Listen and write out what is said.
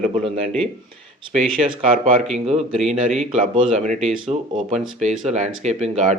Available ఉందండి. Spacious car parking, greenery, club house amenities, open space, landscaping garden.